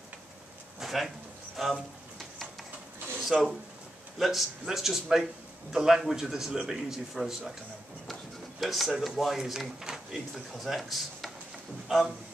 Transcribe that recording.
Okay? So let's just make the language of this a little bit easier for us. I don't know. Let's say that y is e to the cos x.